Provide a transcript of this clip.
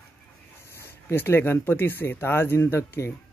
पिछले गणपति से आज दिन तक के।